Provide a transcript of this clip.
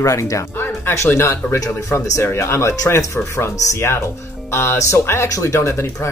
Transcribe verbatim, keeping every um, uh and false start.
Writing down. I'm actually not originally from this area. I'm a transfer from Seattle. Uh, so I actually don't have any prior